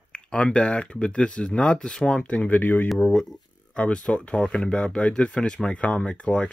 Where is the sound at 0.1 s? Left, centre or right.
Left.